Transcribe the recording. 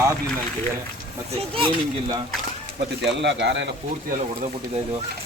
ಇಲ್ಲ ಇದಕ್ಕೆ, ಮತ್ತು ಕ್ಲೀನಿಂಗ್ ಇಲ್ಲ, ಮತ್ತು ಇದೆಲ್ಲ ಗಾರೆ ಎಲ್ಲ ಪೂರ್ತಿ ಎಲ್ಲ ಒಡೆದೋಗ್ಬಿಟ್ಟಿದೆ ಇದು.